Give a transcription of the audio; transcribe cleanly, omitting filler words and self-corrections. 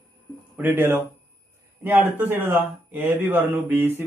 ഇവിടെ കിട്ടിയാലോ. ഇനി അടുത്ത സൈഡ് ഏതാ? AB പറഞ്ഞു, BC.